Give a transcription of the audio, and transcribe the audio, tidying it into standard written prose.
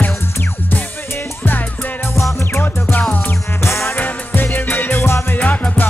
People inside say they want me photograph. Some of them say they really want me autograph.